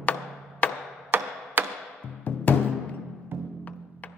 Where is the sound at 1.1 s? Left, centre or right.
Right.